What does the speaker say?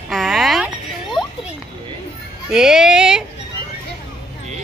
A. 2, 3. A.